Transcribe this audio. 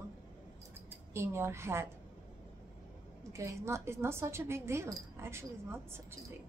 In your head. Okay, it's not such a big deal. Actually, it's not such a big